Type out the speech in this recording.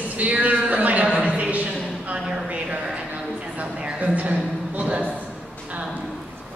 Sphere Please put my organization on your radar and on theirs. That's right. Hold us.